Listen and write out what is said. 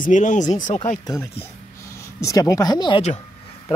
Melãozinho de São Caetano aqui. Diz que é bom pra remédio.